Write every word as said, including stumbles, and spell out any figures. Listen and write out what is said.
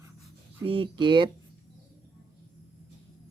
สี่เจ็ด